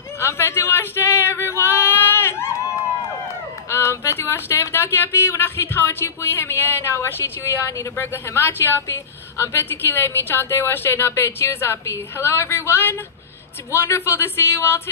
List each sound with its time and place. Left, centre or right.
0.2 s male singing: left
3.7 s speech: left